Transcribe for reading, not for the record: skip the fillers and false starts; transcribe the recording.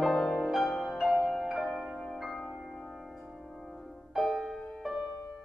(no speech)